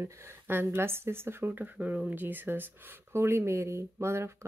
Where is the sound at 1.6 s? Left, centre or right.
Centre; by 4.5 s right.